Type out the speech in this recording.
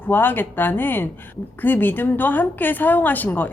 구하겠다는 그 믿음도 함께 사용하신 거.